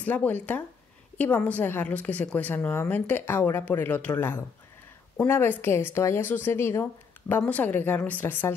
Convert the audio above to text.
La vuelta y vamos a dejarlos que se cuezan nuevamente, ahora por el otro lado. Una vez que esto haya sucedido, vamos a agregar nuestra salsa.